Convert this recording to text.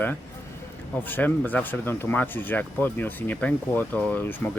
Owszem, zawsze będą tłumaczyć, że jak podniósł i nie pękło, to już mogę.